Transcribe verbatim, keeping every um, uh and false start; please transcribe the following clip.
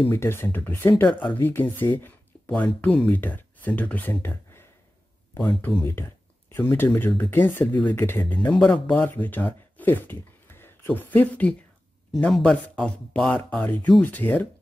Meter center to center, or we can say zero point two meter center to center, zero point two meter. So meter meter will be cancelled. We will get here the number of bars, which are fifty. So fifty numbers of bar are used here.